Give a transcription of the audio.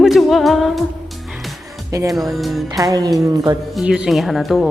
좋아. 왜냐면 다행인 것 이유 중에 하나도.